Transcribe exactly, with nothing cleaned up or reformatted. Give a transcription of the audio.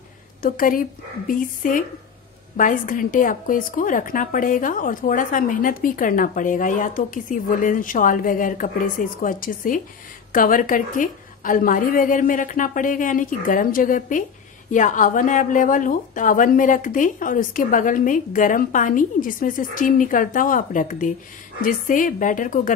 तो करीब बीस से बाईस घंटे आपको इसको रखना पड़ेगा और थोड़ा सा मेहनत भी करना पड़ेगा। या तो किसी वुलन शॉल वगैरह कपड़े से इसको अच्छे से कवर करके अलमारी वगैरह में रखना पड़ेगा, यानी कि गर्म जगह पे, या अवन अवेलेबल हो तो अवन में रख दें और उसके बगल में गर्म पानी जिसमें से स्टीम निकलता हो आप रख दें, जिससे बैटर को।